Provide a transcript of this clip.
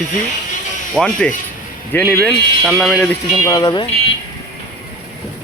One test, যে নেবেন তার নামে রেজিস্ট্রেশন করা যাবে।